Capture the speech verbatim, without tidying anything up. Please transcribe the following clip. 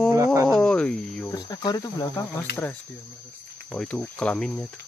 Oh iya. Terus ekor itu belakang, oh stres dia. Oh, itu kelaminnya tuh.